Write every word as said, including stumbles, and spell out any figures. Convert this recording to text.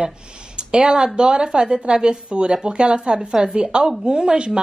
Ela adora fazer travessura, porque ela sabe fazer algumas.